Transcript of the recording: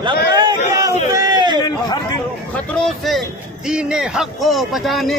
खतरों से दीन हक को बचाने।